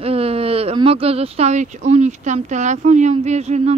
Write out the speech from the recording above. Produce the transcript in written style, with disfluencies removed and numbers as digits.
Mogę zostawić u nich tam telefon. Ja mówię, że no.